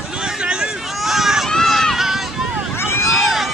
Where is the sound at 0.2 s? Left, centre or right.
Centre.